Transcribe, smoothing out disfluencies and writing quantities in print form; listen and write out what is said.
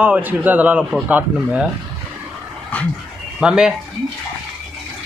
வச்சுக்கிட்டு தான் இதெல்லாம் இப்போ காட்டணுமே. மாமே.